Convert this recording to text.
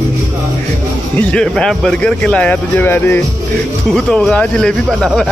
ये मैं बर्गर खिलाया तुझे मैंने, तू तो वहाँ जलेबी बना हुआ।